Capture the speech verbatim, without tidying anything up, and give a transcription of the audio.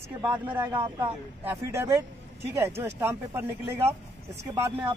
इसके बाद में रहेगा आपका एफिडेविट, ठीक है, जो स्टाम्प पेपर निकलेगा। इसके बाद में आप।